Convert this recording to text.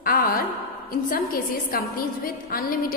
Are in some cases companies with unlimited.